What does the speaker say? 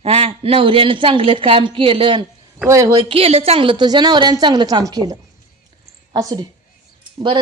हा, नवऱ्यानं चांगलं काम केलं. होय होय, केलं चांगलं, तुझ्या नवऱ्यानं चांगलं काम केलं. असू दे बरं.